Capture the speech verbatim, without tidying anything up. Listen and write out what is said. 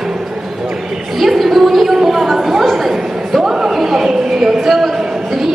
Если бы у нее была возможность, дома было бы у нее целых две.